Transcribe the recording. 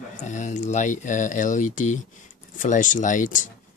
And light, LED flashlight.